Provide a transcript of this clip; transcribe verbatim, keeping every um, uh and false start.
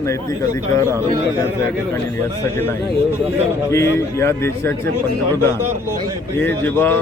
नैतिक अधिकार आरोप करण्याचा या ठिकाणी यासाठी नाही की या देशाचे पंतप्रधान हे जेव्हा.